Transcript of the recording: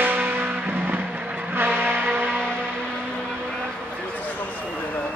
(no speech)